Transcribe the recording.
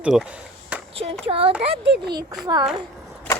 Çünkü orada delik var.